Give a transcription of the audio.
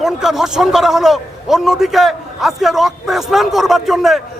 বোনকে ধর্ষণ করা হলো, অন্যদিকে আজকে রক্তে স্নান করবার জন্য।